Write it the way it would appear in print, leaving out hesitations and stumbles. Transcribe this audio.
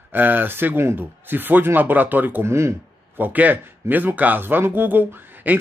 Segundo, se for de um laboratório comum, qualquer, mesmo caso, vá no Google,